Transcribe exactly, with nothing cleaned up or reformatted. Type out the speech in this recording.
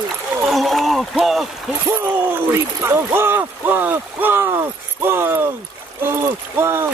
Oh, oh, oh, oh, oh, oh, oh, oh, oh, oh.